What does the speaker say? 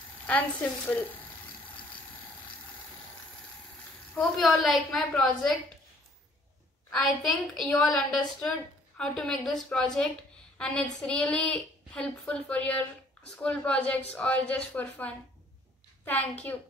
and simple. Hope you all like my project. I think you all understood how to make this project, and it's really helpful for your school projects or just for fun. Thank you.